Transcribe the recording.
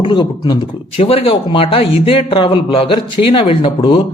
పుట్టినందుకు. చివరిగా ఒక మాట, ఇదే ట్రావెల్ బ్లాగర్ చైనా వెళ్ళినప్పుడు